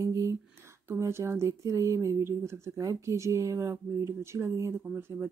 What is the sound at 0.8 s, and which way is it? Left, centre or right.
Speech, right.